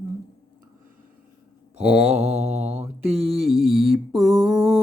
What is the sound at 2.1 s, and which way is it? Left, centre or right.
Mantra, right.